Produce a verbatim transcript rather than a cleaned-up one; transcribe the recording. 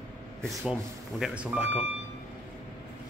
This one, we'll get this one back up.